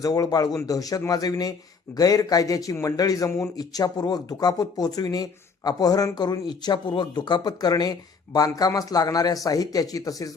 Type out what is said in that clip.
जवळ बाळगून दहशत माजविणे, गैरकायद्याची मंडळी जमवून इच्छापूर्वक दुखापत पोहोचविणे, अपहरण करून इच्छापूर्वक दुखापत करणे, बांधकामास लागणाऱ्या साहित्याची तसेच.